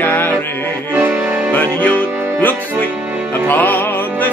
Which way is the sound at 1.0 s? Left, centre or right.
Right.